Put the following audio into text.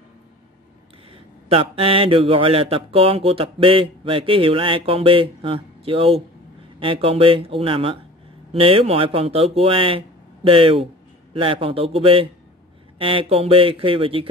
Tập A được gọi là tập con của tập B và ký hiệu là A con B ha, chữ U, A con B, U nằm á. Nếu mọi phần tử của A đều là phần tử của B, A con B khi và chỉ.